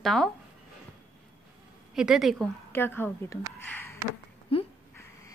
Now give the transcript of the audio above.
बताओ, इधर देखो, क्या खाओगी तुम?